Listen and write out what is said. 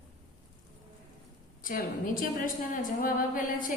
ચાલો, નીચે પ્રશ્નના જવાબ આપેલા છે.